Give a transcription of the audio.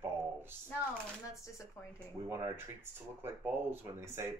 Balls. No, and that's disappointing. We want our treats to look like balls when they say